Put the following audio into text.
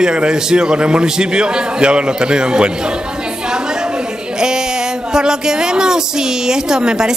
Agradecido con el municipio de haberlo tenido en cuenta. Por lo que vemos, y esto me parece